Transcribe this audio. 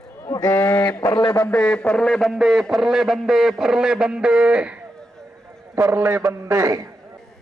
جی، پرلے بندے، پرلے بندے، پرلے بندے، پرلے بندے، پرلے بندے۔